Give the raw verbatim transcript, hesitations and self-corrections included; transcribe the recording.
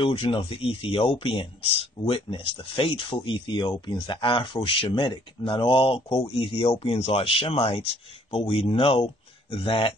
Children of the Ethiopians witness, the faithful Ethiopians, the Afro-Shemitic. Not all, quote, Ethiopians are Shemites, but we know that.